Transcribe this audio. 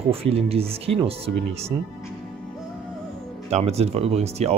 Retro-Feeling dieses Kinos zu genießen. Damit sind wir übrigens die